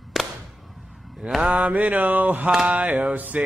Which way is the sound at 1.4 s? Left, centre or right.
Right.